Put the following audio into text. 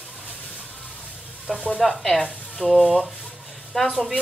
Tako da, eto. Danas smo bili